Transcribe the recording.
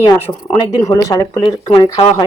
নিয়ে আসো, অনেকদিন হলো শালেক ফুলের মানে খাওয়া হয়।